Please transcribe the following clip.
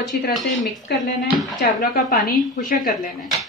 अच्छी तरह से मिक्स कर लेना है, चावलों का पानी खुश्क कर लेना है।